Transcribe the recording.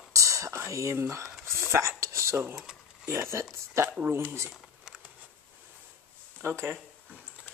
I am fat, so yeah, that ruins it. Okay.